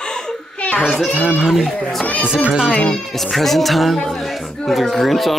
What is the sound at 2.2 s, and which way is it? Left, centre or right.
Speech, right.